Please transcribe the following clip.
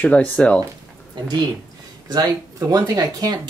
Should I sell? Indeed. Because the one thing I can't